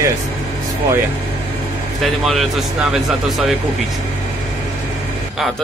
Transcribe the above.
Jest swoje. Wtedy może coś nawet za to sobie kupić. A, to.